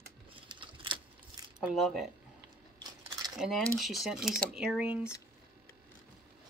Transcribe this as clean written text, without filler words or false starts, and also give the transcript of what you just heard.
I love it. And then she sent me some earrings.